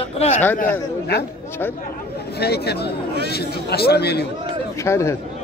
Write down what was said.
شحال؟ نعم. شحال؟ فايت 13 مليون. شحال هذا؟